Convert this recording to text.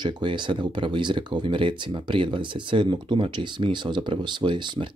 Koje je sada upravo izrekao ovim recima prije 27. tumači smisao zapravo svoje smrti.